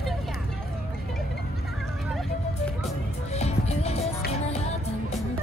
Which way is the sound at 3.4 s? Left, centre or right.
Centre.